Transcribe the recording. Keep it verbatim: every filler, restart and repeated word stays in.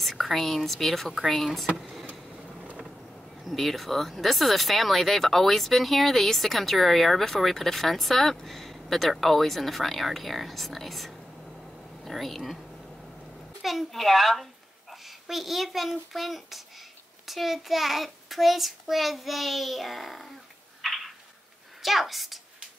Cranes, beautiful cranes. Beautiful. This is a family. They've always been here. They used to come through our yard before we put a fence up, but they're always in the front yard here. It's nice. They're eating. Even, Yeah. We even went to that place where they uh, joust.